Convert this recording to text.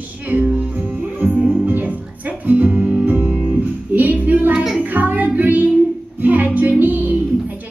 Shoe. Yes, that's it. If you like the color green, pat your knee. Pat your